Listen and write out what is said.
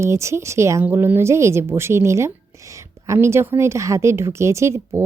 নিয়েছি, সেই আঙ্গুল অনুযায়ী এই যে বসিয়ে নিলাম। আমি যখন এটা হাতে ঢুকিয়েছি,